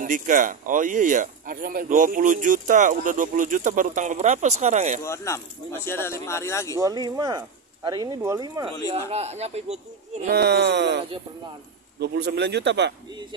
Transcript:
Andika. Oh iya ya. 20 juta, udah 20 juta baru tanggal berapa sekarang ya? 26. Masih ada 5 hari lagi. 25. Hari ini 25. Iya, enggak nyampe 27. Nah. Aja pernah. 29 juta, Pak.